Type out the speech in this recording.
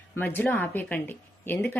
మధ్యలో ఆపేయకండి. ఎందుకంటే